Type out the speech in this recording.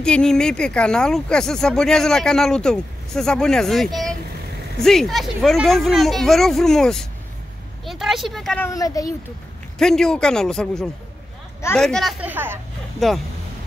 Prietenii mei pe canalul ca să se abonează la canalul tău. Să se abonează, zi. Zi, vă rugăm frumos, vă rog frumos. Intrați și pe canalul meu de YouTube. Pentru eu canalul, Sărbușul. Da, de la Strehaia. Da.